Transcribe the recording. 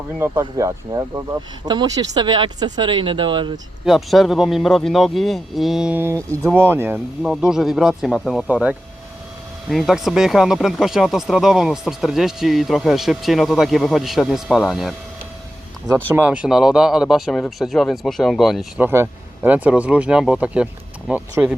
Powinno tak wiać, nie? To musisz sobie akcesoryjny dołożyć. Chwila przerwy, bo mi mrowi nogi i dłonie. No duże wibracje ma ten motorek. Tak sobie jechałem no prędkością autostradową, no 140 i trochę szybciej, no to takie wychodzi średnie spalanie. Zatrzymałem się na loda, ale Basia mnie wyprzedziła, więc muszę ją gonić. Trochę ręce rozluźniam, bo takie, no czuję.